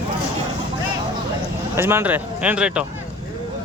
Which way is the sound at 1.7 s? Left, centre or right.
Centre.